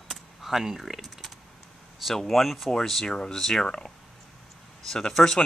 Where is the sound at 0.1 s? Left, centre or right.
Centre.